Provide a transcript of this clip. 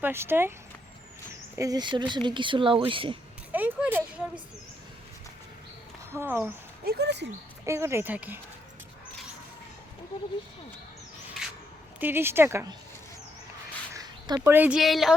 পাশটায় এই যে ছোট ছোট কিছু লাউ হইছে। এই কইরা সর বেশি। হ্যাঁ। এই করেছিল। এগুলোই থাকে। এই করে 20 30 টাকা। তারপরে এই যে এই লাউ।